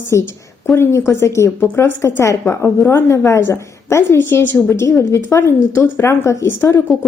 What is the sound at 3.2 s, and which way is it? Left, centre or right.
A woman's voice, left.